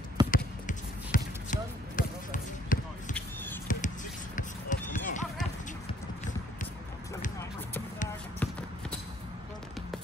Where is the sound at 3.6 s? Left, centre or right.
Left.